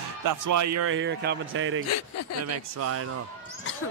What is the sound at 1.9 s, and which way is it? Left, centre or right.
Speech, left.